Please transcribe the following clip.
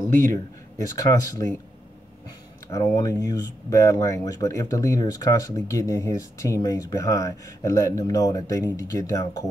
Leader is constantly, I don't want to use bad language, but if the leader is constantly getting in his teammates behind and letting them know that they need to get down court.